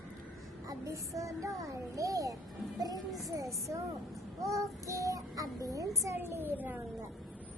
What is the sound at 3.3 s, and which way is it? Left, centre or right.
Child singing, right.